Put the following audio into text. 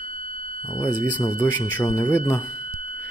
Але, звісно, в дощ нічого не видно.